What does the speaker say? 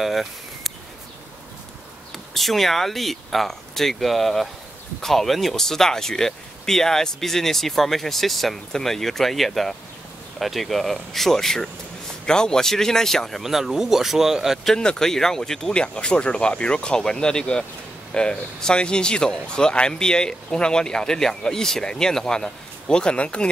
匈牙利啊，这个考文纽斯大学 BIS Business Information System 这么一个专业的这个硕士。然后我其实现在想什么呢？如果说真的可以让我去读两个硕士的话，比如考文的这个商业信息系统和 MBA 工商管理啊，这两个一起来念的话呢，我可能更加。